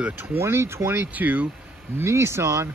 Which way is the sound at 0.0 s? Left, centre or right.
Centre.